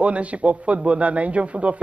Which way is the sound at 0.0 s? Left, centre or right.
Right.